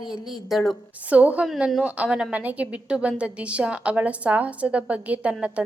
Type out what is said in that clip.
ಇದ್ದಳು. ಸೋಹಮ್ನನ್ನು ಅವನ ಮನೆಗೆ ಬಿಟ್ಟು ಬಂದ ದಿಶಾ ಅವಳ ಸಾಹಸದ ಬಗ್ಗೆ ತನ್ನ.